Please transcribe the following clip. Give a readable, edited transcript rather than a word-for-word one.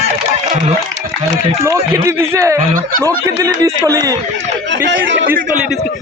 Hello, hello, check. লোক দিছে, লোককে দিলে ডিসকলি ডিসকলি।